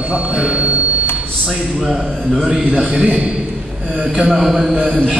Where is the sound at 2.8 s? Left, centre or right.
Right.